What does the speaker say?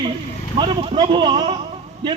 మనము ప్రభువా, నేను.